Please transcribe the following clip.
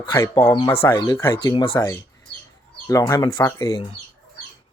ไข่ปลอมมาใส่หรือไข่จริงมาใส่ ลองให้มันฟักเอง